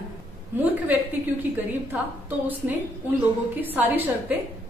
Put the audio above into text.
मूर्ख व्यक्ति क्योंकि गरीब था तो उसने उन लोगों की सारी शर्तें